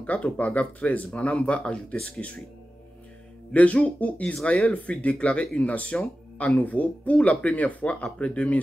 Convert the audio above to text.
Au paragraphe 13, Branham va ajouter ce qui suit. Le jour où Israël fut déclaré une nation à nouveau pour la première fois après